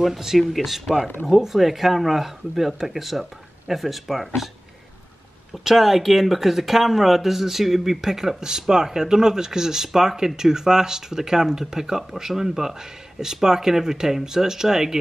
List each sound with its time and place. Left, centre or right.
0.0 s speech: centre
5.5 s speech: centre